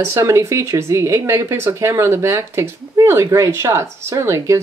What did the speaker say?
So many features. The 8 megapixel camera on the back takes really great shots. Certainly gives